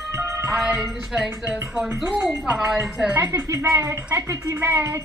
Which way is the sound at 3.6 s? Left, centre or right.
Right.